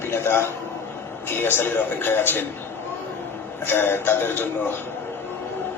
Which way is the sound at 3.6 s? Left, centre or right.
Left.